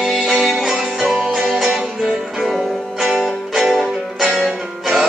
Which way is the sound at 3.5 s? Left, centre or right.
Centre.